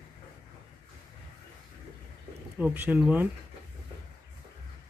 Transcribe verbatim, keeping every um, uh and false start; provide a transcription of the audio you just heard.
Option one.